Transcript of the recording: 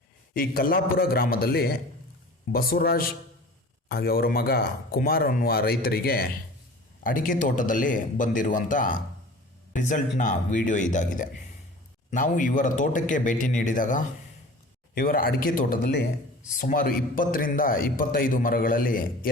ಈ ಕಲ್ಲಾಪುರ ಗ್ರಾಮದಲ್ಲಿ ಬಸವರಾಜ್ ಹಾಗೆ ಅವರ ಮಗ ಕುಮಾರ್ ಅನ್ನುವ ರೈತರಿಗೆ ಅಡಿಕೆ ತೋಟದಲ್ಲಿ ಬಂದಿರುವಂಥ ರಿಸಲ್ಟ್ನ ವಿಡಿಯೋ ಇದಾಗಿದೆ. ನಾವು ಇವರ ತೋಟಕ್ಕೆ ಭೇಟಿ ನೀಡಿದಾಗ ಇವರ ಅಡಿಕೆ ತೋಟದಲ್ಲಿ ಸುಮಾರು 20ರಿಂದ 25 ಮರಗಳಲ್ಲಿ.